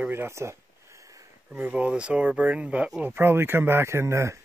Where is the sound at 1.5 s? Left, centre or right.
Right.